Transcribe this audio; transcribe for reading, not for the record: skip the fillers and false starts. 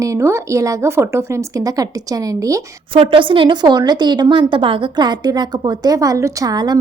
నేను ఇలాగ photo frames కింద కట్టించానండి. ఫొటోస్ నేను ఫోన్లో తీయడము అంత బాగా క్లారిటీ రాకపోతే వాళ్ళు చాలా